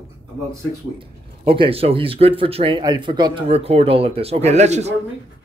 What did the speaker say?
About 6 weeks. Okay, so he's good for training. I forgot to record all of this. Okay, let's just. Record me?